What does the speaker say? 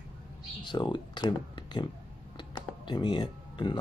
نسوي trim جميع.